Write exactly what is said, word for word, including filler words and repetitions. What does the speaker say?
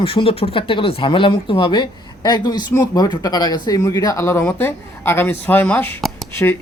সুন্দর ঠোঁট কাটতে গেলে ঝামেলা মুক্তভাবে একদম স্মুথভাবে ঠোঁটটা কাটা গেছে। এই মুরগিটা আল্লাহর রহমতে আগামী ছয় মাস সে।